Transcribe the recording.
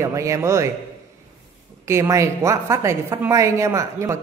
Điểm anh em ơi. Ok, may quá, phát này thì phát may anh em ạ. Nhưng mà.